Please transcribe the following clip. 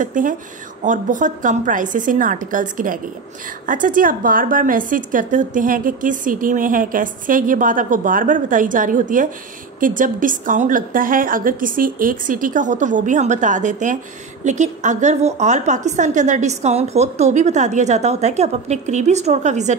सकते हैं और बहुत कम प्राइसेस इन आर्टिकल्स की रह गई है। अच्छा जी, आप बार बार मैसेज करते होते हैं कि किस सिटी में है, कैसे है, ये बात आपको बार बार बताई जा रही होती है कि जब डिस्काउंट लगता है, अगर किसी एक सिटी का हो तो वो भी हम बता देते हैं, लेकिन अगर वो ऑल पाकिस्तान के अंदर डिस्काउंट हो तो भी बता दिया जाता होता है कि आप अपने करीबी स्टोर का विज़िट।